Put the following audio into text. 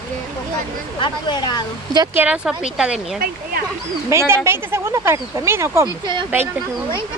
Yo quiero sopita de miel. 20 segundos para que termine, ¿o cómo? 20 segundos.